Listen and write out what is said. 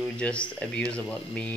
just abuse about me.